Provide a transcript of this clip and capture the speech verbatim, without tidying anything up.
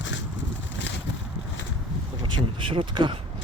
Zobaczymy do środka.